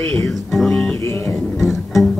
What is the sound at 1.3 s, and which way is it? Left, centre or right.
Music, centre.